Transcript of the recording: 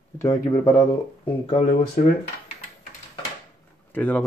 Tengo aquí preparado un cable USB que ya lo